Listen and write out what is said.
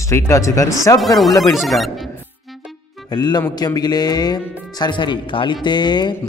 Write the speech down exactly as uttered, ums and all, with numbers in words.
ஸ்ட்ரைட்டாக வச்சிருக்காரு. சிவப்பு கலர் உள்ளே போயிடுச்சுங்க. வெள்ளை முக்கியம் பிகிலே, சாரி சாரி காலித்தே.